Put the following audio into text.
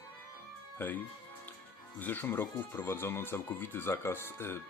Hej. W zeszłym roku wprowadzono całkowity zakaz.